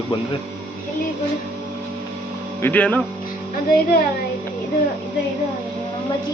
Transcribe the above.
ಬಂದರೆ ಇಲ್ಲಿ ಇದೇನು? ಅದು ಇದು ಇದು ಇದು ಇದು.